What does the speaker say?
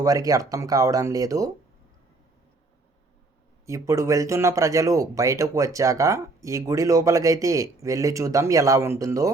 ఎవరికి అర్థం కావడం లేదు. ఇప్పుడు వెళ్తున్న ప్రజలు బయటకు వచ్చాక ఈ గుడి లోపలికైతే వెళ్ళి చూద్దాం ఎలా ఉంటుందో.